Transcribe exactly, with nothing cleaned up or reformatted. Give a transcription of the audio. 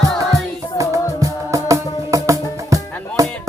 আর মনের।